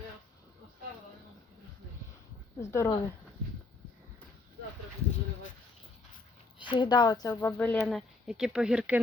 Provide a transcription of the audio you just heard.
Я оставила, вони, мабуть, підросли. Здорові. Завтра буду виривати. Всегда оце у баби Лени, які б огірки.